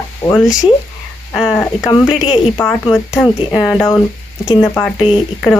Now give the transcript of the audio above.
ఒలిసి కంప్లీట్గా ఈ పార్ట్ మొత్తం డౌన్ కింద పార్ట్ ఇక్కడ.